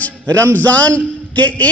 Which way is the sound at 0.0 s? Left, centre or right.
Left.